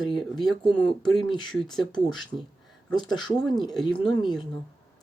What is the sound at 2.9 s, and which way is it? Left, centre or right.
Speech, centre.